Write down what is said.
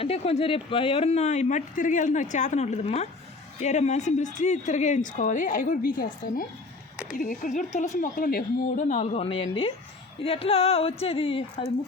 అంటే కొంచెం రేపు ఎవరన్నా ఈ మట్టి తిరిగేయాలని నాకు చేతనట్లేదమ్మా, వేరే మనిషిని పిలిచి తిరిగేయించుకోవాలి. అవి కూడా బీకేస్తాను. ఇది ఇక్కడ చూడు తులసి మొక్కలు ఉన్నాయి, 3 4 ఉన్నాయండి. ఇది ఎట్లా వచ్చేది అది?